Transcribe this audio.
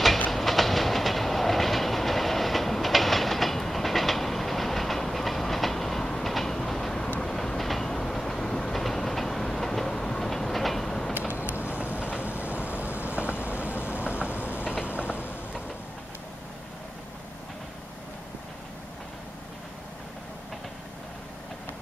(no speech)